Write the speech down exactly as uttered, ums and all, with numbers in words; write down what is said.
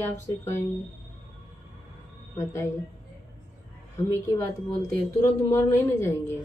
आपसे कहेंगे? बताइए, हम एक ही बात बोलते हैं, तुरंत मर नहीं ना जाएंगे।